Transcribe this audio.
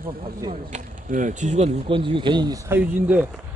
예, 지주가 누구 건지 이거 개인 사유지인데.